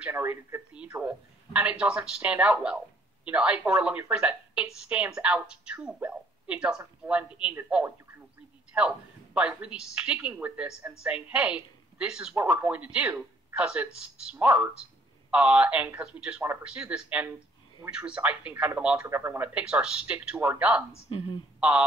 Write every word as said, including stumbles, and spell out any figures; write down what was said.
Generated cathedral, and it doesn't stand out well. You know, I or let me rephrase that. It stands out too well. It doesn't blend in at all. You can really tell. By really sticking with this and saying, hey, this is what we're going to do because it's smart, uh, and because we just want to pursue this, and which was, I think, kind of the mantra of everyone at Pixar, stick to our guns. Mm-hmm. Uh,